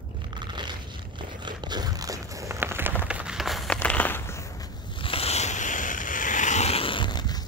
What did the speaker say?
(no speech)